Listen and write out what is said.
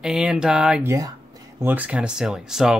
And yeah, looks kind of silly. So